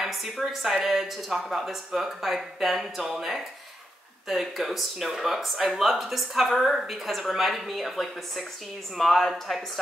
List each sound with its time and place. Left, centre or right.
0.0 s speech: centre